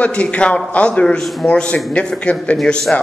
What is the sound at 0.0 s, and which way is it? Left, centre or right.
A man's voice, left.